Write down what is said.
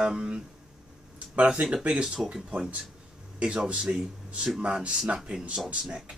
But I think the biggest talking point is obviously Superman snapping Zod's neck.